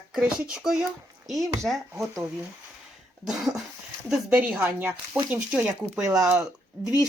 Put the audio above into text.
Кришечкою і вже готові до зберігання. Потім, що я купила? Дві